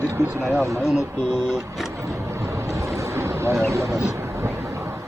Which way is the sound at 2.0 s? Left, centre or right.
Right.